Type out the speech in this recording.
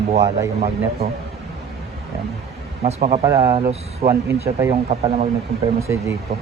Buwala yung magnet, oh. Yan. Mas makapal, halos 1 inch ata yung kapal na magnet compare mo sa dito.